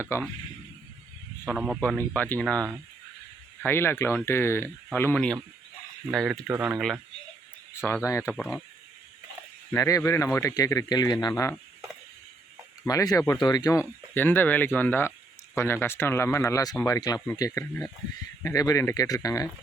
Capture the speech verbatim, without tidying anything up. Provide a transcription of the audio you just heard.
வணக்கம். ஸோ நம்ம இப்போ இன்றைக்கி பார்த்தீங்கன்னா ஹைலாக்கில் வந்துட்டு அலுமினியம் இந்த எடுத்துகிட்டு வரானுங்கள, ஸோ அதான் ஏற்ற போகிறோம். நிறைய பேர் நம்மக்கிட்ட கேட்குற கேள்வி என்னென்னா, மலேசியா பொறுத்த வரைக்கும் எந்த வேலைக்கு வந்தால் கொஞ்சம் கஷ்டம் இல்லாமல் நல்லா சம்பாதிக்கலாம் அப்படின்னு கேட்குறாங்க. நிறைய பேர் என்கிட்ட கேட்டிருக்காங்க.